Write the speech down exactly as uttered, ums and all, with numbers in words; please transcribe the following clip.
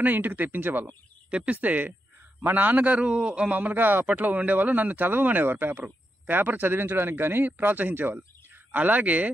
ఇంటికి తెప్పించేవాళ్ళం. తెప్పిస్తే మా నాన్నగారు మామూలుగా అప్పట్లో ఉండేవాళ్ళు, నన్ను చదవమనేవారు. పేపరు పేపర్ చదివించడానికి కానీ ప్రోత్సహించేవాళ్ళు. అలాగే.